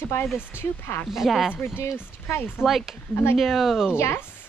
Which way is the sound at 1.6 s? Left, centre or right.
Left.